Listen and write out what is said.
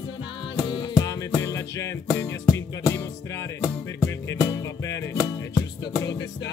La fame della gente mi ha spinto a dimostrare per quel che non va bene è giusto protestare.